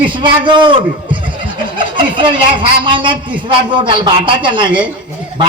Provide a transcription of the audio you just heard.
तिसरा जोड, तिसरा या सामानात तिसरा जोड आला भाटाच्या ना गे.